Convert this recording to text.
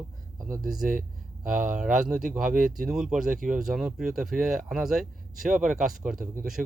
আপনাদের যে রাজনৈতিকভাবে তৃণমূল পর্যায়ে কীভাবে জনপ্রিয়তা ফিরে আনা যায় সে ব্যাপারে কাজ করতে হবে। কিন্তু।